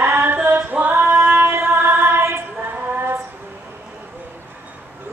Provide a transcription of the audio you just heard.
At the twilight's last gleaming.